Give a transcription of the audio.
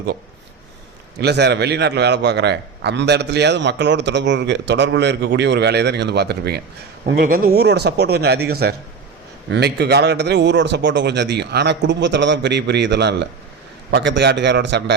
இருக்கும். இல்லை சார், வெளிநாட்டில் வேலை பார்க்குறேன், அந்த இடத்துலையாவது மக்களோட தொடர்புல இருக்கக்கூடிய ஒரு வேலையை தான் நீங்கள் வந்து பார்த்துருப்பீங்க. உங்களுக்கு வந்து ஊரோட சப்போர்ட் கொஞ்சம் அதிகம் சார். இன்றைக்கு காலகட்டத்தில் ஊரோட சப்போர்ட் கொஞ்சம் அதிகம். ஆனால் குடும்பத்தில் தான் பெரிய பெரிய இதெல்லாம் இல்லை. பக்கத்து காட்டுக்காரோட சண்டை.